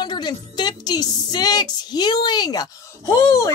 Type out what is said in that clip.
156 healing! Holy